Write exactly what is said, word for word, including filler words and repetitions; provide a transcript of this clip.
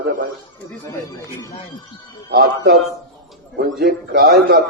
बाहेर? आताच म्हणजे काय ना.